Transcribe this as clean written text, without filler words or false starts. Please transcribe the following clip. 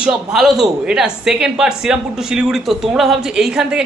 সব ভালো তো? এটা second part Serampore two Siliguri. তো তোমরা ভাবছো এইখান থেকে।